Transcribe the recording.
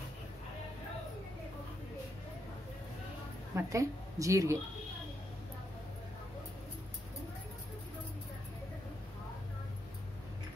ಮತ್ತು ಜೀರಿಗೆ.